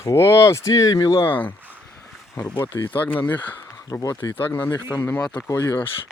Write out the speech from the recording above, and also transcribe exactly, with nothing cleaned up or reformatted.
О, стій, Мілан! Роботи і так на них, роботи і так на них там нема такої аж.